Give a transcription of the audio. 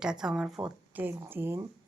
এটা তো আমার প্রত্যেক দিন।